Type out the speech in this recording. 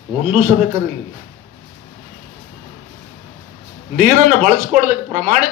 ಒಂದು ಸಭೆ ಕರೀಲಿಲ್ಲ. ನೀರನ್ನು ಬಳಸ್ಕೊಳ್ಳೋದಕ್ಕೆ ಪ್ರಮಾಣಿತ.